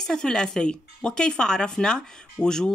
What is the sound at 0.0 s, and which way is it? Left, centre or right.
Speech, centre.